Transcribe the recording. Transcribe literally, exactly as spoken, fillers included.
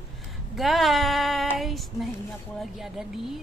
Guys, nah ini aku lagi ada di